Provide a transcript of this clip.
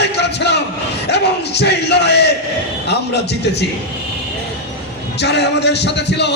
করেছিলাম এবং সেই লড়াইয়ে আমরা জিতেছি। যারা আমাদের সাথে ছিল।